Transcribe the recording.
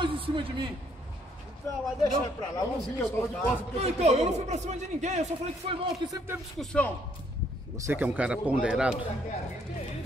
Em cima de mim. Então, mas deixa pra lá. Eu não vi, eu tava de costas. Não, então, eu não fui pra cima de ninguém, eu só falei que foi mal, aqui sempre teve discussão. Você que é um cara ponderado.